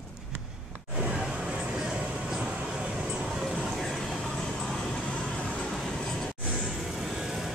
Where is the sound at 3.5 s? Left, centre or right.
Centre.